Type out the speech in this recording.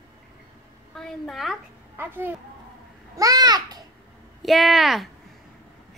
I'm Mac. I play Mac. Yeah.